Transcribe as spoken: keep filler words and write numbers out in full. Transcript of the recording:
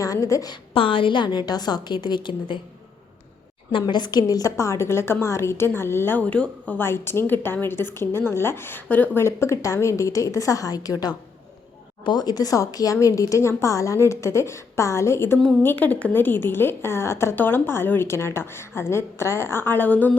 ഞാനിത് പാലിലാണ് കേട്ടോ സോക്ക് ചെയ്ത് വെക്കുന്നത്. നമ്മുടെ സ്കിന്നിലത്തെ പാടുകളൊക്കെ മാറിയിട്ട് നല്ല ഒരു വൈറ്റനിങ് കിട്ടാൻ വേണ്ടിയിട്ട്, സ്കിന്ന് നല്ല ഒരു വെളുപ്പ് കിട്ടാൻ വേണ്ടിയിട്ട് ഇത് സഹായിക്കും കേട്ടോ. അപ്പോൾ ഇത് സോക്ക് ചെയ്യാൻ വേണ്ടിയിട്ട് ഞാൻ പാലാണ് എടുത്തത്. പാല് ഇത് മുങ്ങിക്കിടക്കുന്ന രീതിയിൽ അത്രത്തോളം പാലൊഴിക്കണം കേട്ടോ. അതിന് എത്ര അളവെന്നൊന്നും.